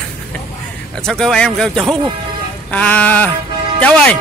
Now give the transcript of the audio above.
Sao kêu em kêu chú? À, cháu ơi.